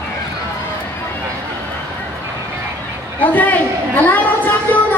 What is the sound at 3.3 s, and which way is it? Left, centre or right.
Chatter, left.